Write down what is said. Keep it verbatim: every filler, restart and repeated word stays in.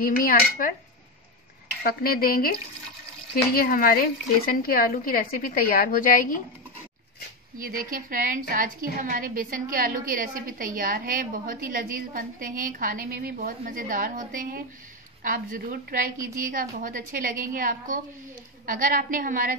धीमी आंच पर पकने देंगे। फिर ये हमारे बेसन के आलू की रेसिपी तैयार हो जाएगी। ये देखें फ्रेंड्स, आज की हमारे बेसन के आलू की रेसिपी तैयार है। बहुत ही लजीज बनते हैं, खाने में भी बहुत मज़ेदार होते हैं। आप ज़रूर ट्राई कीजिएगा, बहुत अच्छे लगेंगे आपको। अगर आपने हमारा।